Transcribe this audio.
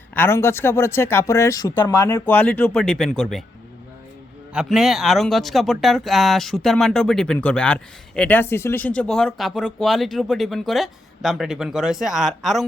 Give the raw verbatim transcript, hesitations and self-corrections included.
আড়ং গজ কাপড় হচ্ছে কাপড়ের সুতার মানের কোয়ালিটির উপর ডিপেন্ড করবে। আপনি আড়ং গজ কাপড়টার সুতার মানটার উপর ডিপেন্ড করবে। আর এটা ছেচল্লিশ ইঞ্চি বহর কাপড়ের কোয়ালিটির উপর ডিপেন্ড করে দামটা ডিপেন্ড করা হয়েছে। আর আড়ং।